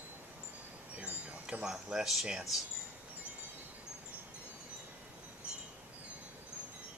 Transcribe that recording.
Here we go. Come on, last chance.